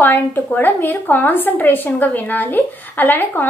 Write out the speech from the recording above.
Point కూడా మీరు concentration గా వినాలి. అలానే.